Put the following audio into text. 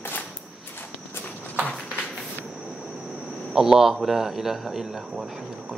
Allahu la ilaha illa huwal hayyul qayyum.